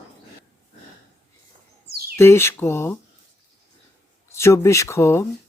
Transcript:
23 ক, 24 খ।